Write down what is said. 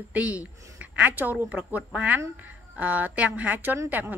ទីអាចចូលរួមប្រកួតបានទាំងមហាជនទាំង។